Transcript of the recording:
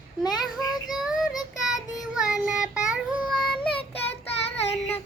मैं हुजूर का दीवाना, पर हुआ न का तराना।